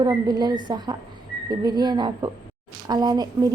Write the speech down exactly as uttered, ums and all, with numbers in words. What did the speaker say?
బిళ్ళలు సహా ఈ బిర్యానీ ఆకు అలానే.